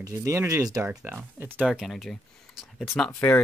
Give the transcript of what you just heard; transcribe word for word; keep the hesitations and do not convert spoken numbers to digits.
The energy is dark, though. It's dark energy. It's not fairy.